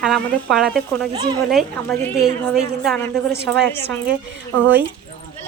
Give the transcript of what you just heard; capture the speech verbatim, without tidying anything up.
আর আমাদের পাড়াতে কোনো কিছু হলেই আমরা কিন্তু এইভাবেই কিন্তু আনন্দ করে সবাই একসঙ্গে হই।